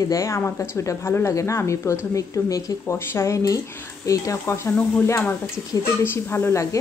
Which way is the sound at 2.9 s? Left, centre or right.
Left.